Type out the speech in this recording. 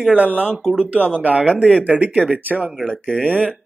எல்லாம் கொடுத்து அவங்க அகந்தையை தடிக்க வச்சவங்களுக்கு.